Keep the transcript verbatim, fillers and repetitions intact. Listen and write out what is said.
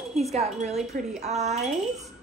He's got really pretty eyes.